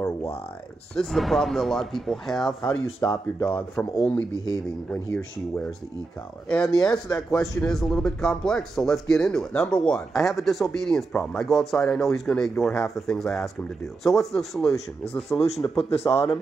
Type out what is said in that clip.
Wise. This is a problem that a lot of people have. How do you stop your dog from only behaving when he or she wears the eCollar? And the answer to that question is a little bit complex, so let's get into it. Number one, I have a disobedience problem. I go outside, I know he's going to ignore half the things I ask him to do. So what's the solution? Is the solution to put this on him?